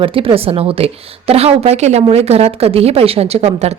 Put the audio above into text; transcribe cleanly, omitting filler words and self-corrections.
प्रसन्न होते. तर हा उपाय केल्यामुळे घरात कधीही पैशांची कमतरता.